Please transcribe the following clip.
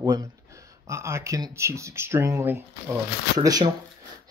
Women. She's extremely traditional.